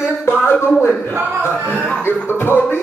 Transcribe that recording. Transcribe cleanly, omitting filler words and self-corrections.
In by the window. If the police